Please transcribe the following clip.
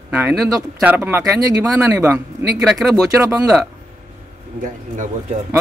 Nah, ini untuk cara pemakaiannya gimana nih Bang? Ini kira-kira bocor apa enggak? Enggak bocor. Oh,